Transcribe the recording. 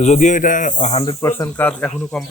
যদিও এটা 100% কাজ এখনো।